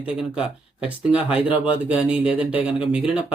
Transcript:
అయితే కనుక ఖచ్చితంగా హైదరాబాద్ కానీ లేదంటే కనుక మిగిలిన.